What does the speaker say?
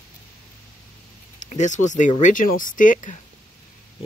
This was the original stick.